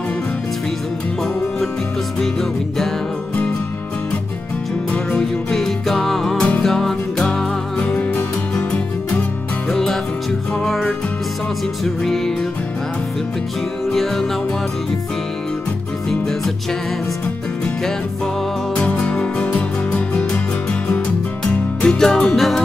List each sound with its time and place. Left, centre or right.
5.5 s music: centre
9.7 s music: centre
13.8 s music: centre
16.1 s music: centre
18.8 s music: centre
21.8 s music: centre